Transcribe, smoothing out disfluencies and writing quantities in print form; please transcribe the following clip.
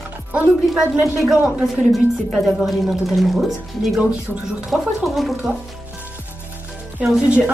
On n'oublie pas de mettre les gants parce que le but c'est pas d'avoir les mains totalement roses. Les gants qui sont toujours 3 fois trop grands pour toi. Et ensuite j'ai